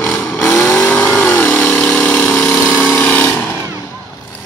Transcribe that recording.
(no speech)